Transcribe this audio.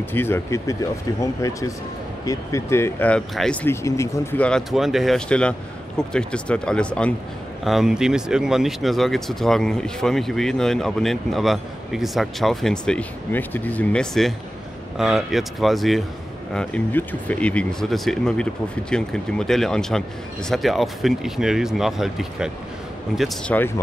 Teaser. Geht bitte auf die Homepages, geht bitte preislich in den Konfiguratoren der Hersteller, guckt euch das dort alles an. Dem ist irgendwann nicht mehr Sorge zu tragen. Ich freue mich über jeden neuen Abonnenten, aber wie gesagt, Schaufenster. Ich möchte diese Messe jetzt quasi im YouTube verewigen, sodass ihr immer wieder profitieren könnt, die Modelle anschauen. Das hat ja auch, finde ich, eine riesen Nachhaltigkeit. Und jetzt schaue ich mal.